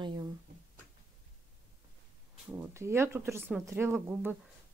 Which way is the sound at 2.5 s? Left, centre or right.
Centre.